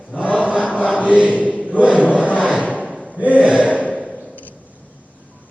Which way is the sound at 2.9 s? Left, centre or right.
Centre.